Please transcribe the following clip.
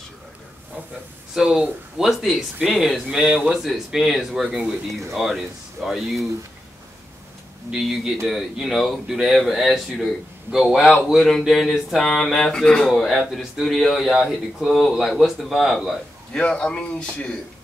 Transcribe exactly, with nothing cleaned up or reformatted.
Shit like that. Okay. So, what's the experience, man? What's the experience working with these artists? Are you, do you get to, you know, do they ever ask you to go out with them during this time after, or after the studio, y'all hit the club? Like, what's the vibe like? Yeah, I mean, shit.